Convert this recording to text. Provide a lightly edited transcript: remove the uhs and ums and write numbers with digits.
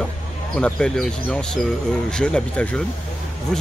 qu'on appelle les résidences jeunes, habitat jeune. Vous